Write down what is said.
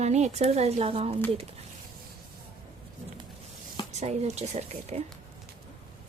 కానీ XL size లాగా ఉంది ఇది సైజ్ వచ్చేసరికి అయితే.